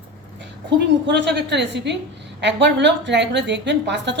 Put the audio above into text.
খুবই মুখরোচক একটা রেসিপি, একবার হলেও ট্রাই করে দেখবেন। পাস্তা তো।